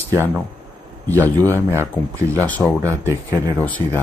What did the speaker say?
Cristiano y ayúdame a cumplir las obras de generosidad.